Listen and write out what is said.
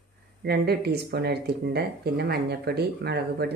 2 teaspoon എടുത്തിട്ടുണ്ട്. പിന്നെ മഞ്ഞൾപ്പൊടി, മുളക് പൊടി.